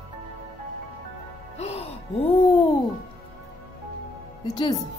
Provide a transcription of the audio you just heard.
Oh, it is.